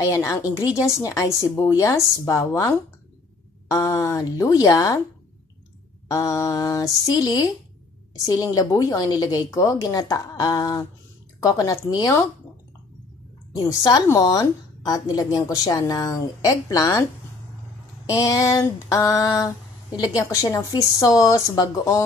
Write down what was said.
Ayan, ang ingredients niya ay sibuyas, bawang, luya, sili, siling labuyo ang nilagay ko, coconut milk, yung salmon, at nilagyan ko siya ng eggplant, and nilagyan ko siya ng fish sauce, bagoong.